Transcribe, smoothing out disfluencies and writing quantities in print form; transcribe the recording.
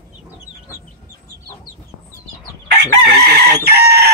Otro.